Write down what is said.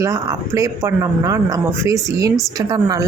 Apply பண்ணோம்னா நம்ம face இன்ஸ்டண்ட்டாக நல்லா.